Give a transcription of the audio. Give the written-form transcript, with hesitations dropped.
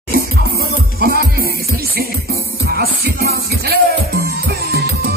Vámonos, compadre, esto dice, así nomás, y échale.